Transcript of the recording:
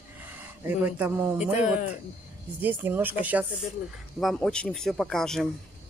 И поэтому мы вот здесь немножко сейчас вам очень все покажем.